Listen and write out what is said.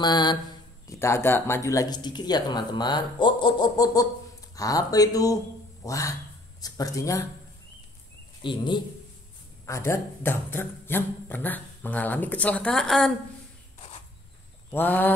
Kita agak maju lagi sedikit ya teman-teman. Op, op, op, op, op. Apa itu? Wah, sepertinya ini ada dump truck yang pernah mengalami kecelakaan. Wah.